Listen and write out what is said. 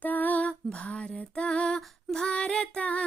Bharat Bharat.